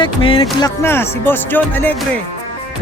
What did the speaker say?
May nag-lock na si Boss John Alegre.